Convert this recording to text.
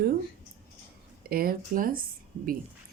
A plus B.